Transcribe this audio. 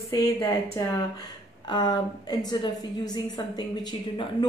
Say that instead of using something which you do not know.